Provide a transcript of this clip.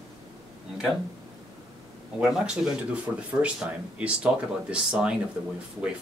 Okay? And what I'm actually going to do for the first time is talk about the sign of the wave